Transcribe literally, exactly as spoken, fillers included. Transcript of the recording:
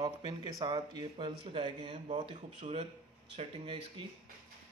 Lock pin के साथ ये पर्ल्स लगाए गए हैं। बहुत ही खूबसूरत सेटिंग है इसकी।